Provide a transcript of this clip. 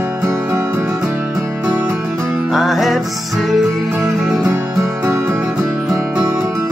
I have to say.